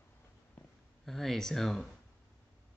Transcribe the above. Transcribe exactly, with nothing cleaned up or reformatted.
Hi, so.